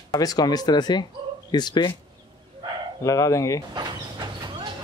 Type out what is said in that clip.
अब इसको हम इस तरह से इस पे लगा देंगे।